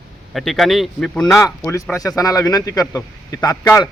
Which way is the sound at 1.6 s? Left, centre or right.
Centre.